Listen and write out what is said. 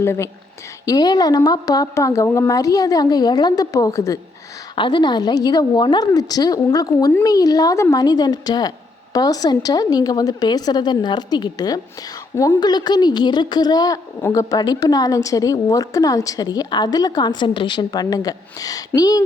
சொல்லுவேன். ஏளனமாக பார்ப்பாங்க, உங்கள் மரியாதை அங்கே இழந்து போகுது. அதனால இதை உணர்ந்துட்டு உங்களுக்கு உண்மை இல்லாத மனிதன்கிட்ட, பர்சன்ட்ட நீங்கள் வந்து பேசுகிறத நிறுத்திக்கிட்டு உங்களுக்குன்னு இருக்கிற உங்கள் படிப்புனாலும் சரி ஒர்க்குனாலும் சரி அதில் கான்சன்ட்ரேஷன் பண்ணுங்கள். நீங்கள்.